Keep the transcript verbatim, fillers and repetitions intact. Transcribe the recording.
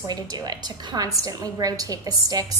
Way to do it, to constantly rotate the sticks.